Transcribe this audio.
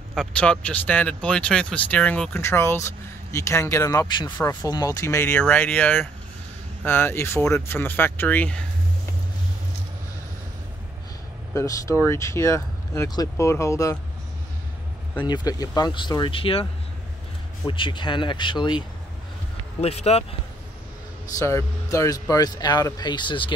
Up top, just standard Bluetooth with steering wheel controls. You can get an option for a full multimedia radio if ordered from the factory. Bit of storage here and a clipboard holder. Then you've got your bunk storage here, which you can actually lift up. So those both outer pieces get